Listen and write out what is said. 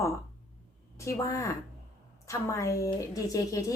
ที่ว่า ทำไมดีเจเคที่